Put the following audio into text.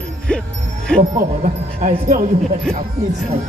โอ้โห ไอ้เที่ยวอยู่ประจำนิสัย